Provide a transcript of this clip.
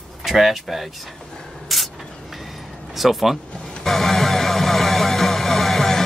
Trash bags. So fun.